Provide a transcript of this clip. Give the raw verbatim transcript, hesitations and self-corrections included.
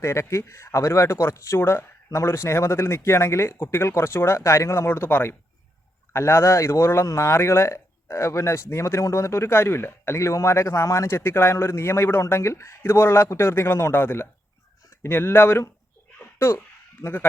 തിരക്കി അവരുമായിട്ട് കുറച്ചുകൂടെ നമ്മളൊരു സ്നേഹബന്ധത്തിൽ നിൽക്കുകയാണെങ്കിൽ കുട്ടികൾ കുറച്ചുകൂടെ കാര്യങ്ങൾ നമ്മളടുത്ത് പറയും. അല്ലാതെ ഇതുപോലുള്ള നാറികളെ ഏഹ്, പിന്നെ നിയമത്തിന് കൊണ്ടുവന്നിട്ട് ഒരു കാര്യമില്ല. അല്ലെങ്കിൽ ഇവന്മാരെയൊക്കെ സാമാനം ചെത്തിക്കളയാനുള്ളൊരു നിയമം ഇവിടെ ഉണ്ടെങ്കിൽ ഇതുപോലുള്ള കുറ്റകൃത്യങ്ങളൊന്നും ഉണ്ടാകത്തില്ല. ഇനി എല്ലാവരും ഒട്ട് നിങ്ങൾക്ക്.